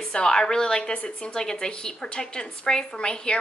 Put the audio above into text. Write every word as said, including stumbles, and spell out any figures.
So I really like this. It seems like it's a heat protectant spray for my hair.